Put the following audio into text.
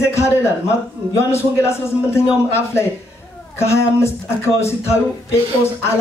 ካደ ይላል። ዮሐንስ ወንጌል 18ኛው ምዕራፍ ላይ ከ25 አካባቢ ሲታዩ ጴጥሮስ።